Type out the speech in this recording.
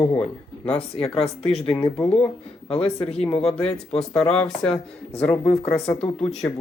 Вогонь. Нас якраз тиждень не було, але Сергій молодець, постарався, зробив красоту. Тут ще.